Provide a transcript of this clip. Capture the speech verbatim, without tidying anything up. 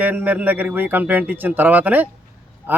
Chairman దగ్గరికి పోయి complaint ఇచ్చిన తర్వాతనే.